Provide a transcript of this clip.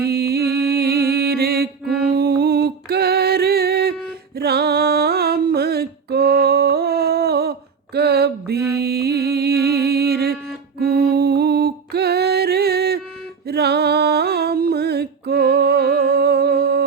Kabir cooker Ram को, Kabir cooker Ram को।